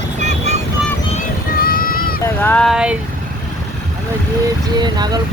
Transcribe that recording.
Guys, અમે જઈએ છીએ નાગલ.